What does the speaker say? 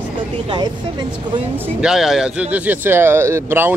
Ist da die Reife, wenn es grün sind? Ja, das ist jetzt braun.